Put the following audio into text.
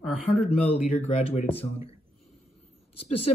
Our 100 milliliter graduated cylinder. Specifically,